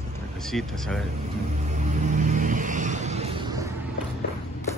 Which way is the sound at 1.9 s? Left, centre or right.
Right.